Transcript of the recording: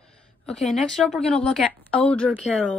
Okay, next up we're going to look at Elderkettle.